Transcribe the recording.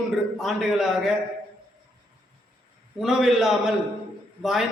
3 ஆண்டுகளாக உணவில்லாமல்.